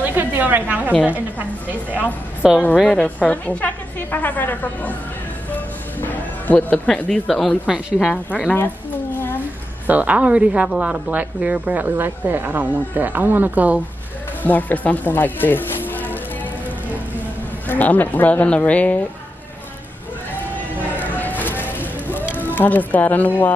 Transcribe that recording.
Really good deal right now. We have the Independence Day sale. So red or purple? Let me check and see if I have red or purple. With the print, these are the only prints you have right now? Yes, ma'am. So I already have a lot of black Vera Bradley like that. I don't want that. I want to go more for something like this. I'm loving the red. I just got a new wallet.